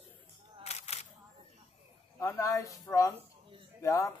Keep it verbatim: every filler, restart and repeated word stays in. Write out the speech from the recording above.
A nice front. The arm.